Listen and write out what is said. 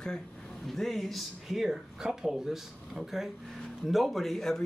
Okay, these here, cup holders, okay, nobody ever